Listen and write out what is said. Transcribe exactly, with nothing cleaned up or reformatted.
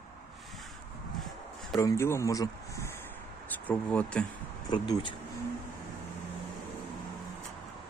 Первим ділом можу спробувати продуть.